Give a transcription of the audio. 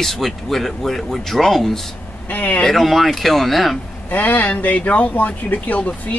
With drones, and they don't mind killing them. And they don't want you to kill the